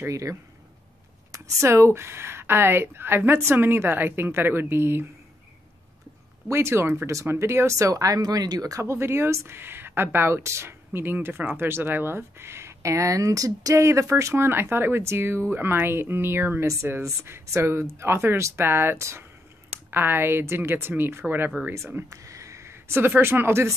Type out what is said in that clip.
Sure you do. So I've met so many that I think that it would be way too long for just one video, so I'm going to do a couple videos about meeting different authors that I love. And today, the first one, I thought I would do my near misses. So authors that I didn't get to meet for whatever reason. So the first one, I'll do the